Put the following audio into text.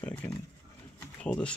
If I can pull this